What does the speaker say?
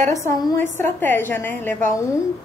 Era só uma estratégia, né? Levar um